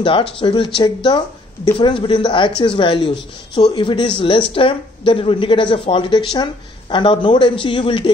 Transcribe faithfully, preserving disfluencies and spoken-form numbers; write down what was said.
That, so it will check the difference between the axis values. So if it is less time, then it will indicate as a fault detection, and our Node M C U will take.